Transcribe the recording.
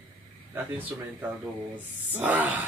That instrumental though was.